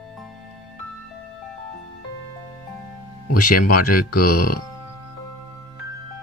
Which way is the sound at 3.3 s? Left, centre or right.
Left.